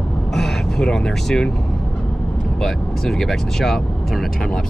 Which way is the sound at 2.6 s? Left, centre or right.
Centre.